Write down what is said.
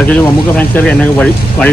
Actually Mammukka ഫാൻസുകാർക്ക് എന്നെ വഴി.